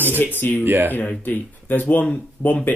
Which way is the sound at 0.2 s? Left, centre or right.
Left.